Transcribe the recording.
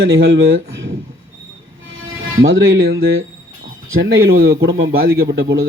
நிகழ்வு மதுரையிலிருந்து சென்னையில் ஒரு குடும்பம் பாதிக்கப்பட்ட பொழுது.